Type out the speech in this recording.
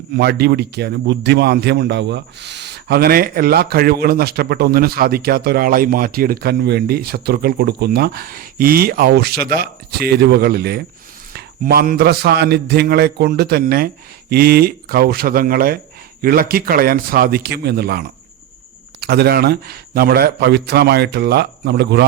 മടി പിടിക്കാൻ, ബുദ്ധിമാന്ദ്യം ഉണ്ടാവുക, അങ്ങനെ എല്ലാ കഴിവുകളും നഷ്ടപ്പെട്ട് ഒന്നിനും സാധിക്കാത്ത ഒരാളായി മാറ്റിയെടുക്കാൻ വേണ്ടി ശത്രുക്കൾ കൊടുക്കുന്ന ഈ ഔഷധ ചേരുവകളിലെ മന്ത്രസാന്നിധ്യങ്ങളെ കൊണ്ട് തന്നെ ഈ ഔഷധങ്ങളെ ഇളക്കിക്കളയാൻ സാധിക്കും എന്നുള്ളതാണ്. അതിനാണ് നമ്മുടെ പവിത്രമായിട്ടുള്ള നമ്മുടെ.